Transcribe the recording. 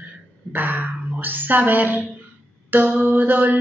Vamos a ver todo.